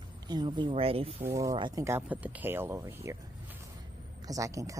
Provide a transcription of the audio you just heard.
And it'll be ready for, I think I'll put the kale over here because I can cut.